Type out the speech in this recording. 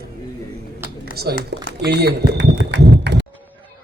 Sorry, Ilye.